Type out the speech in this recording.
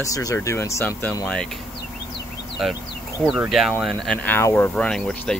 Misters are doing something like a quarter gallon an hour of running, which they